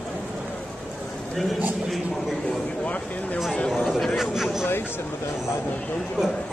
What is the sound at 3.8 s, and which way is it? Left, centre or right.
Speech, centre.